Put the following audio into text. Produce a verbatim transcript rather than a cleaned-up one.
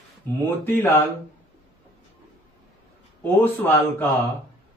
मोतीलाल ओसवाल का।